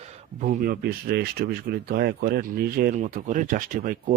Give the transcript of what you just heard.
ভূমি office, registry অফিসগুলি দয়া করে নিজের মতো করে জাস্টিফাই।